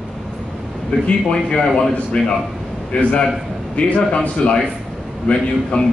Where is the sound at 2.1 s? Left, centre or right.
Left.